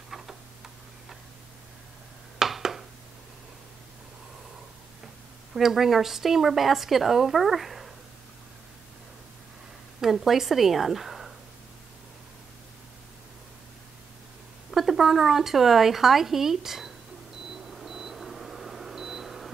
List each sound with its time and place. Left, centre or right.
2.3 s a sound: centre
5.5 s a woman's voice: centre
9.9 s a woman's voice: centre
14.7 s speech: centre
17.6 s beep: centre